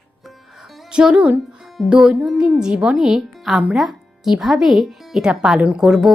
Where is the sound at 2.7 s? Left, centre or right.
Right.